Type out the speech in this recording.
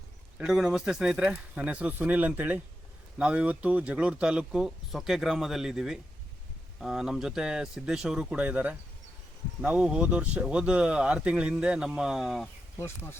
ಎಲ್ರಿಗೂ ನಮಸ್ತೆ ಸ್ನೇಹಿತರೆ, ನನ್ನ ಹೆಸರು ಸುನಿಲ್ ಅಂತೇಳಿ. ನಾವಿವತ್ತು ಜಗಳೂರು ತಾಲೂಕು ಸೊಕ್ಕೆ ಗ್ರಾಮದಲ್ಲಿದ್ದೀವಿ. ನಮ್ಮ ಜೊತೆ ಸಿದ್ದೇಶ್ ಅವರು ಕೂಡ ಇದ್ದಾರೆ. ನಾವು ಹೋದ ವರ್ಷ, ಹೋದ 6 ತಿಂಗಳ ಹಿಂದೆ ನಮ್ಮ ಪೋಸ್ಟ್.